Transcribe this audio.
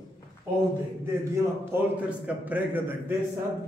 Ovde, gde je bila oltarska pregrada, gde sad